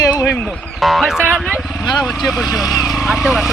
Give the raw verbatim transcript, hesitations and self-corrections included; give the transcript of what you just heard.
એવું હોય એમ તો. ફસાયા નહીં. મારા વચ્ચે પડશે. આ તો.